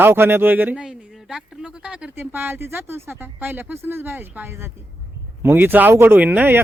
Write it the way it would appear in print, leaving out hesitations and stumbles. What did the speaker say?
दवाखान्यात वगैरे? नाही नाही, डॉक्टर लोक काय करते, पायाला ते जातोच आता, पहिल्यापासूनच बायाचे पाय जाते. मग हिचं अवघड होईल ना.